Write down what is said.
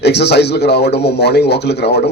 ఎక్సర్సైజ్లకు రావడము, మార్నింగ్ వాక్లకు రావడం.